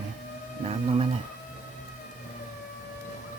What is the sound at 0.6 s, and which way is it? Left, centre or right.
Speech, right.